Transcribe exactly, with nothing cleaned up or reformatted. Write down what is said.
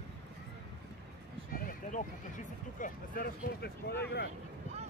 Аре, бе, Тедо, покажи се тука, не се разхождай, с кой да играе?